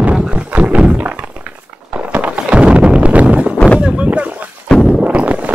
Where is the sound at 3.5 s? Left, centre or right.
Left.